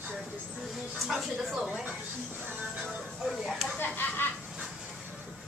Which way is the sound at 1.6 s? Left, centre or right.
Centre.